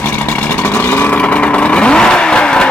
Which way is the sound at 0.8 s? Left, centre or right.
Left.